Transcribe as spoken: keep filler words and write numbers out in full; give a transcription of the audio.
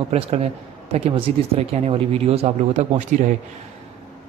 Press कर दें ताकि मज़ीद इस तरह की आने वाली वीडियोज़ आप लोगों तक पहुँचती रहे।